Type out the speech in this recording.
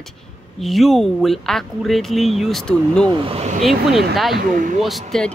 You will accurately use to know, even in that your worsted.